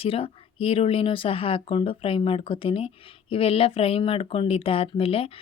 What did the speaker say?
ಈರುಳ್ಳಿನೂ ಸಹ ಹಾಕ್ಕೊಂಡು ಫ್ರೈ ಮಾಡ್ಕೋತೀನಿ. ಇವೆಲ್ಲ ಫ್ರೈ ಮಾಡ್ಕೊಂಡಿದ್ದಾದಮೇಲೆ.